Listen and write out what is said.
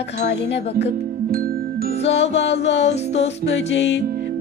Haline bakıp "Zavallı Ağustos böceği.